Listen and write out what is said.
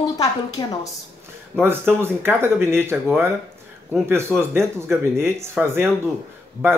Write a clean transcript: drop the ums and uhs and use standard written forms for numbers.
Lutar pelo que é nosso. Nós estamos em cada gabinete agora, com pessoas dentro dos gabinetes, fazendo barulho.